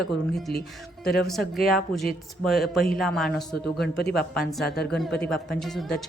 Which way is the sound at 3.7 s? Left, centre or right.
Left.